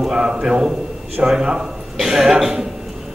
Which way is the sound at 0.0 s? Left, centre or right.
Centre.